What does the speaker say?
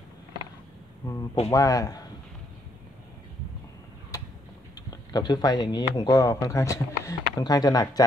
ผมว่า กับชุดไฟอย่างนี้ผมก็ค่อนข้างจะหนักใจ